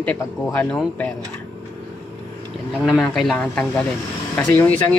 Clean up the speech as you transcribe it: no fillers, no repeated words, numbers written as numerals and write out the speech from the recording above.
Pagkuha ng pera. Yan lang naman ang kailangan tanggalin. Kasi yung isang